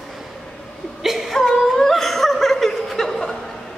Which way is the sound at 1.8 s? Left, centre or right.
Centre.